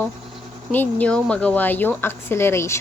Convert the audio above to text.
Need nyo magawa yung acceleration.